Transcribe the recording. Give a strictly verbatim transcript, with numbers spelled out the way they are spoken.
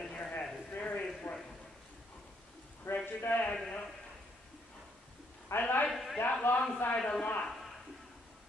In your head. It's very important. Correct your diagonal. I like that long side a lot.